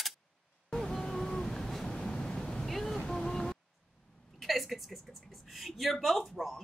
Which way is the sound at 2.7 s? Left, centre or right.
Centre.